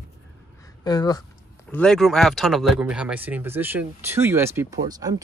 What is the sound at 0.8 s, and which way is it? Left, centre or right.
Speech, centre.